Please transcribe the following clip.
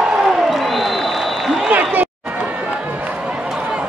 Michael.